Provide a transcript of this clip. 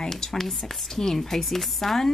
2016, Pisces Sun,